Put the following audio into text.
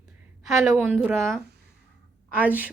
Hello বন্ধুরা, আজ।